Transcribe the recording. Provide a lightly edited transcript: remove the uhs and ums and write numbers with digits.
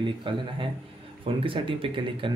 Click कर लेना है। फ़ोन की सेटिंग पे क्लिक करने।